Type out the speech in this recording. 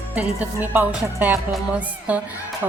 तर इथं तुम्ही पाहू शकताय आपलं मस्त.